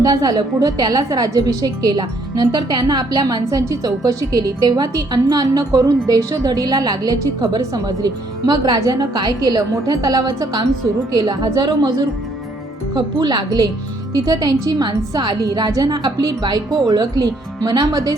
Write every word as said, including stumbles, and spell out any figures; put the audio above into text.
झालं. पुढं त्यालाच राज्याभिषेक केला. नंतर त्यानं आपल्या माणसांची चौकशी केली तेव्हा ती अन्न अन्न करून देशोधडीला लागल्याची खबर समजली. मग राजानं काय केलं? मोठ्या तलावाचं काम सुरू केलं. हजारो मजूर खपू लागले. तिथं त्यांची माणसं आली. राजानं आपली बायको ओळखली. मनामध्ये.